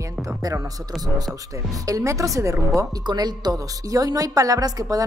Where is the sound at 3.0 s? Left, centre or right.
Right.